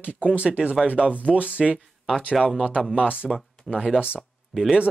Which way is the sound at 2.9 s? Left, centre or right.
Right.